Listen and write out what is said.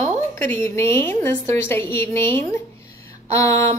Good evening, this Thursday evening.